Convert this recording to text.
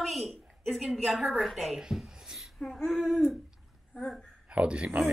Mommy is going to be on her birthday? How old do you think Mommy